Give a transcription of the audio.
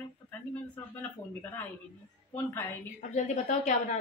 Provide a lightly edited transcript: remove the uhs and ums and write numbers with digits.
पता नहीं, मैंने फोन भी करा, आई भी नहीं, फोन उठाया ही नहीं। अब जल्दी बताओ क्या बना।